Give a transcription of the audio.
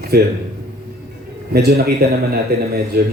Film. Medyo nakita naman natin na medyo